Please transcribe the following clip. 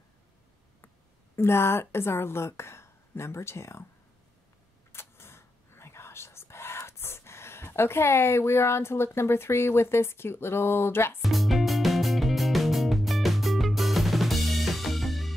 That is our look number 2. Oh my gosh, those boots. Okay, we are on to look number 3 with this cute little dress.